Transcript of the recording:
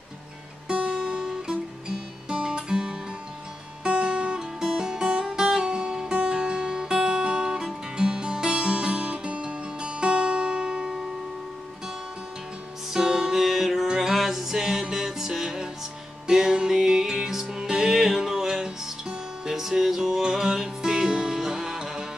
Sun, it rises and it sets in the east and in the west. This is what it feels like.